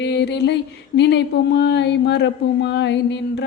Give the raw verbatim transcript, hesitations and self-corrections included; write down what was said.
வேறிலை நினைப்புமாய் மறப்புமாய் நின்ற.